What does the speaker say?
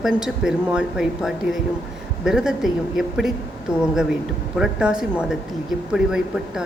பெருமாள் வழிபாட்டினையும் விரதத்தையும் எப்படி துவங்க வேண்டும், புரட்டாசி மாதத்தில் எப்படி வழிபட்டால்.